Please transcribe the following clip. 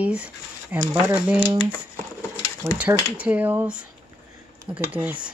And butter beans with turkey tails. Look at this.